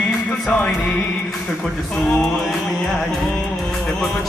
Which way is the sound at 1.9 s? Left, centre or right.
Centre.